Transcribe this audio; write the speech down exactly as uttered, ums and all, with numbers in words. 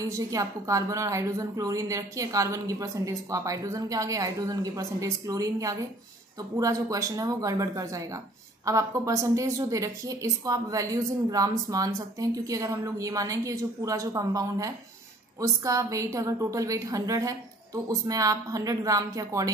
लीजिए कि आपको कार्बन और हाइड्रोजन क्लोरीन दे रखी है, कार्बन की परसेंटेज को आप हाइड्रोजन के आगे, हाइड्रोजन की परसेंटेज क्लोरीन के आगे, तो पूरा जो क्वेश्चन है वो गड़बड़ कर जाएगा। अब आपको परसेंटेज जो दे रखी है इसको आप values in grams मान सकते हैं, क्योंकि अगर हम लोग ये माने कि जो पूरा जो कंपाउंड है उसका वेट अगर total weight hundred है तो उसमें आप हंड्रेड ग्राम के अकॉर्डिंग।